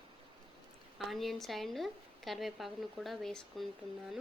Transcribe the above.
Onions and కరివేపాకును కూడా వేసుకుంటున్నాను.